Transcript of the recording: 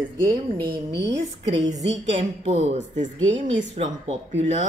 This game name is Crazy Campers. This game is from popular